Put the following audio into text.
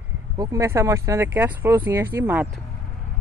Vou começar mostrando aqui as florzinhas de mato.